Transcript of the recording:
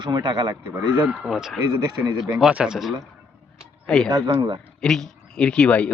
সময় টাকা লাগতে পারে। এই যে আচ্ছা। এই যে দেখছেন, এই যে ব্যাংক আচ্ছা। কার্ডগুলা, এই হ্যাঁ। ডাচ বাংলা। এর কি ভাই?